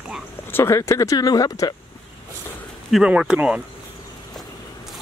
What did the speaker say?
It's okay. Take it to your new habitat you've been working on.